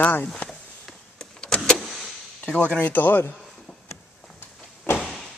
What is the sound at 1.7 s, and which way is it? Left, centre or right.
Vehicle, centre.